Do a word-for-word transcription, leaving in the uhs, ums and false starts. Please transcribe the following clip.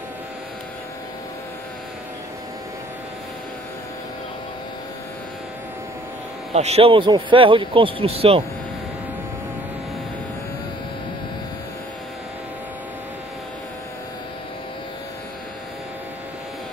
Achamos um ferro de construção.